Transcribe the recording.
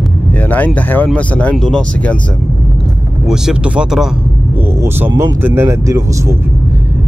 يعني عندي حيوان مثلا عنده نقص كالسيوم وسبته فترة وصممت ان أنا اديله فوسفور.